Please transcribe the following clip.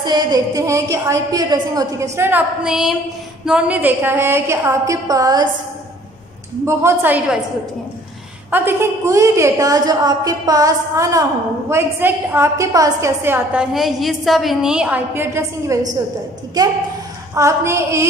से देखते हैं कि आईपी एड्रेसिंग होती है। स्टूडेंट, आपने नॉर्मली देखा है कि आपके पास बहुत सारी डिवाइसेस होती हैं। अब देखिए, कोई डेटा जो आपके पास आना हो वो एग्जैक्ट आपके पास कैसे आता है, ये सब इन्हीं आईपी एड्रेसिंग की वजह से होता है। ठीक है, आपने एक